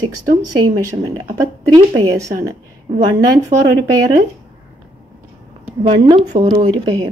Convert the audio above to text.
സിക്സ്ത്തും same measurement. അപ്പോൾ 3 പെയേഴ്സാണ്. 1 and 4 ഒരു pair, 1ഉം 4ഉം ഒരു പെയർ.